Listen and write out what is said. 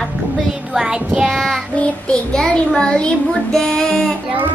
Aku beli dua aja. Beli tiga 5.000 deh. Ya.